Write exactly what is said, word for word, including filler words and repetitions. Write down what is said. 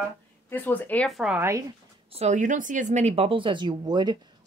This was air fried, so you don't see as many bubbles as you would.